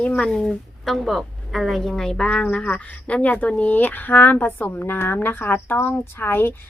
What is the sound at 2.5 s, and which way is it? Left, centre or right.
Speech, left.